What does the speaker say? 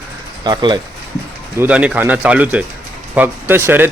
टाकलाय. दूध आणि खाणं चालूच आहे फक्त शर्यत.